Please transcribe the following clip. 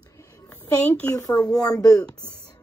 Thank you for warm boots.